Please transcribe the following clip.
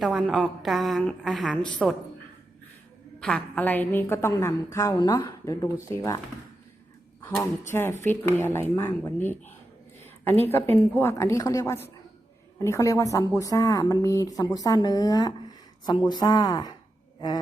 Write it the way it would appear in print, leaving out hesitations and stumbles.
ตะวันออกกลางอาหารสด ผักอะไรนี่ก็ต้องนำเข้าเนาะเดี๋ยวดูซิว่า ห้องแช่ฟิตมีอะไรมั่งวันนี้ อันนี้ก็เป็นพวก อันนี้เขาเรียกว่าซัมบูซ่า มันมีซัมบูซ่าเนื้อซัมบูซ่า